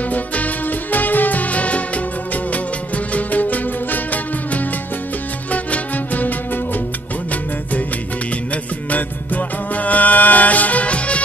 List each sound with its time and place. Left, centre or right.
0.1 s music: left
3.2 s music: left
8.9 s music: left